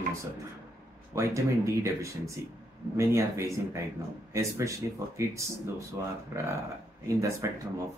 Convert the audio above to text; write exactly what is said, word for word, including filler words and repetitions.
Sir, vitamin D deficiency many are facing right now, especially for kids, those who are uh, in the spectrum of.